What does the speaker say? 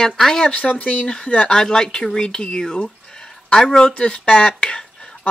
And I have something that I'd like to read to you. I wrote this back.